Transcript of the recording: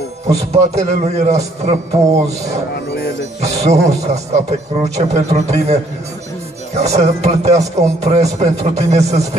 Cu spatele lui era străpuns. Iisus a stat pe cruce pentru tine, ca să plătească un preț pentru tine să-ți fii.